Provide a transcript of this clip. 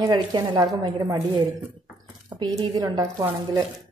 കഴിക്കാൻ എല്ലാവർക്കും ഭയങ്കര മടിയായിരിക്കും. അപ്പോൾ ഈ രീതിയിൽ ഉണ്ടാക്കുവാണെങ്കിൽ.